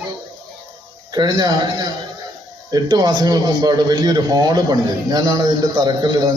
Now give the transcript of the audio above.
കഴിഞ്ഞ 8 മാസങ്ങൾക്ക് മുമ്പ് അവിടെ വലിയൊരു ഹാള് പണിതു. ഞാനാണ് ഇതിന്റെ തറക്കല്ലിടാൻ.